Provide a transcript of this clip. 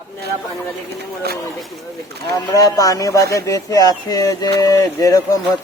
আপনারা পানি বাদে কিনে মরুভূমিতে কিভাবে বেঁচে? আমরা পানি বাদে বেঁচে আছি যে যেরকম।